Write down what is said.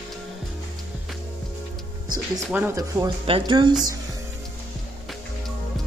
So this is one of the four bedrooms.